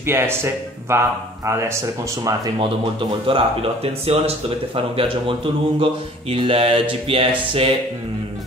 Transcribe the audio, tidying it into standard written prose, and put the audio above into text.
GPS va ad essere consumata in modo molto molto rapido. Attenzione, se dovete fare un viaggio molto lungo, il GPS